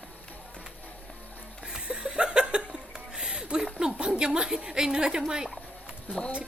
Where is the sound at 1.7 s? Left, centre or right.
Right.